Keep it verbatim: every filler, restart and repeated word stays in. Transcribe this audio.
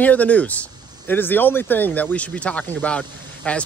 Hear the news. It is the only thing that we should be talking about as